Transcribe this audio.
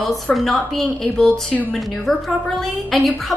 From not being able to maneuver properly, and you probably